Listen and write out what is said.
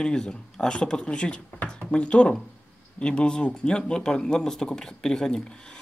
Телевизор. А чтобы подключить к монитору и был звук, мне понадобился такой переходник.